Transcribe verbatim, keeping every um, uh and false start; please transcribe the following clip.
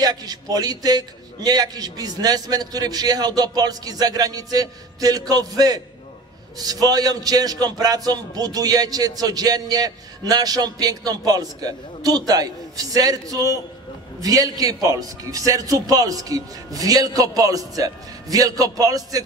Jakiś polityk, nie jakiś biznesmen, który przyjechał do Polski z zagranicy, tylko wy swoją ciężką pracą budujecie codziennie naszą piękną Polskę. Tutaj, w sercu Wielkiej Polski, w sercu Polski, w Wielkopolsce. W Wielkopolsce,